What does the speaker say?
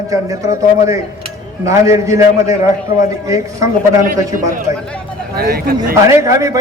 नेतृत्वामध्ये नांदेड जिल्ह्यामध्ये राष्ट्रवादी एक संघपणानं कशी बांधता येईल. अनेक आम्ही.